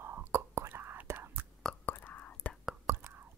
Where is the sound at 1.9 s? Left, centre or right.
Left.